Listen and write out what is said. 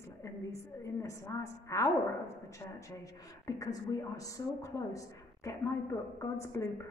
In this last hour of the church age, because we are so close. Get my book, God's Blueprint.